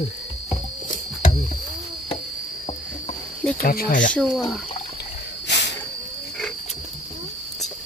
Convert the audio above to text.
Đây cho nó chua.